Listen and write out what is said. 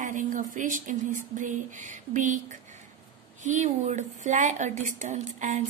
Carrying a fish in his beak, he would fly a distance and